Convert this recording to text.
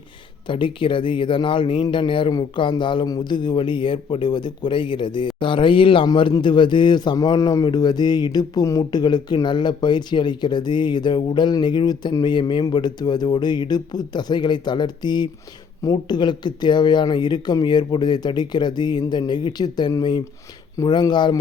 தடுக்கிறது. இதனால் நீண்ட நேரம் உட்கார்ந்தாலும் முதுகு வலி ஏற்படுவது குறைகிறது. தரையில் அமர்ந்துவது சமணமிடுவது இடுப்பு மூட்டுகளுக்கு நல்ல பயிற்சி அளிக்கிறது. இது உடல் நெகிழ்வுத்தன்மையை மேம்படுத்துவதோடு இடுப்பு தசைகளை தளர்த்தி மூட்டுகளுக்கு தேவையான இறுக்கம் ஏற்படுவதை தடுக்கிறது. இந்த நெகிழ்ச்சித்தன்மை முழங்கால்.